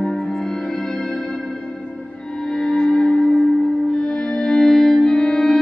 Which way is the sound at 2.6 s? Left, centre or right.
Centre.